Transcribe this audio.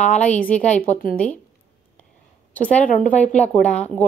చాలా ఈజీగా అయిపోతుంది. చూసారా, రెండు వైపులా కూడా.